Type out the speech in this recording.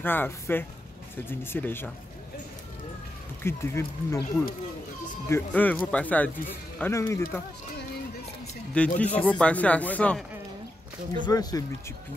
À faire, c'est d'initier les gens pour qu'ils deviennent plus nombreux. De 1, ils vont passer à 10. En un rien de temps. De 10, ils vont passer à 100. Ils veulent se multiplier.